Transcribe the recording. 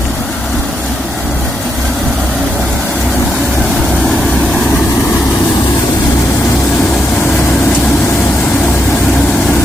(no speech)